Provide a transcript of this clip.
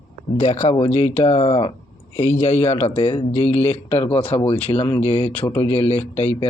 দেখাবো যে এইটা এই জায়গাটাতে যেই লেকটার কথা বলছিলাম, যে ছোট যে লেক টাইপের।